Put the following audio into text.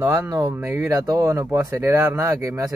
Ando me vibra todo, no puedo acelerar nada, que me hace.